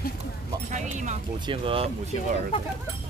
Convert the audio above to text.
啥寓意吗？母亲和儿子。